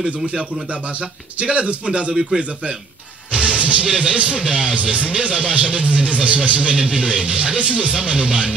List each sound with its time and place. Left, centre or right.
1.4 s speech: right
3.3 s music: right
3.8 s speech: right